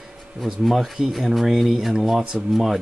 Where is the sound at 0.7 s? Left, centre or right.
Centre.